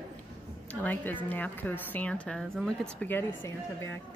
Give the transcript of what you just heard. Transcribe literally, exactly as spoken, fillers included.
I like those Napco Santas, and look at Spaghetti Santa back